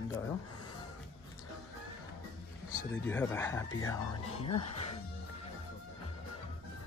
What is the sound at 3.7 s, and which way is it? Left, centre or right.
Speech, left.